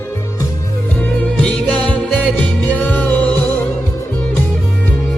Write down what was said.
비가 내리면.